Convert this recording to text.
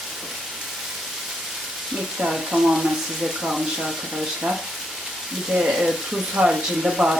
Miktarı tamamen size kalmış arkadaşlar. Bir de tuz haricinde baharat.